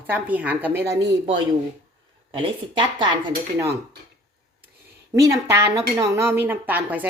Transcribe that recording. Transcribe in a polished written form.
ซ้ำพี่หานกับเมลานี่บ่อยู่ ก็เลยสิจัดการซั่นเด้อพี่น้อง มีน้ำตาลเนาะพี่น้องเนาะ มีน้ำตาลข่อยใส่